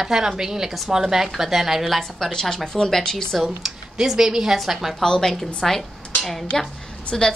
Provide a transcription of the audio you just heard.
I plan on bringing like a smaller bag, but then I realized I've got to charge my phone battery, so this baby has like my power bank inside. And yeah, so that's